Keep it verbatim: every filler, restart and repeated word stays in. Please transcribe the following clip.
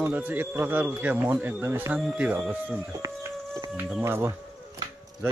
आउँदा चाहिँ एक प्रकारको क्या मन एकदमै शान्ति भएको जस्तो हुन्छ। अन्त म अब।